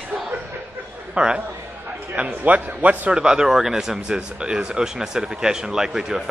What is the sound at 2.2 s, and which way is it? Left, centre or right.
Speech, right.